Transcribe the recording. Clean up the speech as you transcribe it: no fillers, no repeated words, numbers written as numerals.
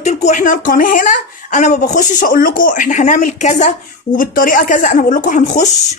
لكم إحنا القناة هنا أنا ما بخشش أقول لكم إحنا هنعمل كذا وبالطريقه كذا، أنا بقول لكم هنخش.